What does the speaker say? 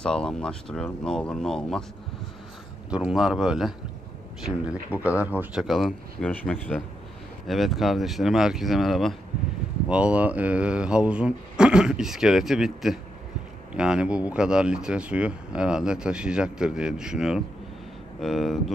Sağlamlaştırıyorum. Ne olur ne olmaz. Durumlar böyle. Şimdilik bu kadar. Hoşça kalın. Görüşmek üzere. Evet kardeşlerim, herkese merhaba. Vallahi havuzun iskeleti bitti. Yani bu kadar litre suyu herhalde taşıyacaktır diye düşünüyorum.